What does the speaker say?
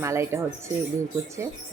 মালাইটা হচ্ছে বের করছে।